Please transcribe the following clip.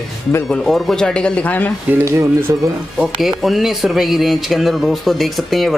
बिल्कुल। और कुछ आर्टिकल दिखाएं मैं। ये लीजिए 19 रुपये। ओके, 19 रुपये की रेंज के अंदर दोस्तों देख सकते हैं ये।